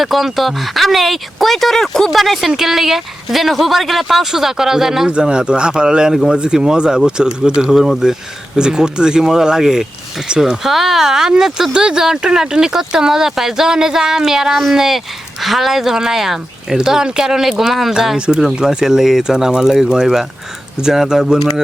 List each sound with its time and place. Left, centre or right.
0.0 s speech: centre
5.0 s speech: centre